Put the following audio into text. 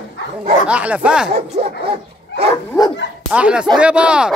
أحلى فهد، أحلى سنيبر.